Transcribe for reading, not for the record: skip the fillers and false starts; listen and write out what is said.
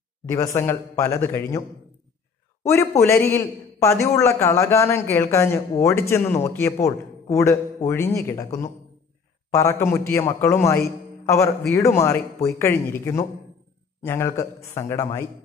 ദിവസങ്ങൾ പലത് കഴിഞ്ഞു. ഒരു പുലരിയിൽ പതിവുള്ള കളഗാനം കേൾക്കാഞ്ഞ് ഓടിച്ചെന്ന് നോക്കിയപ്പോൾ കൂട് ഒഴിഞ്ഞു കിടക്കുന്നു. പറക്കമുറ്റിയ മക്കളുമായി അവർ വീടുമാറി പോയിക്കഴിഞ്ഞിരിക്കുന്നു. ഞങ്ങൾക്ക് സങ്കടമായി.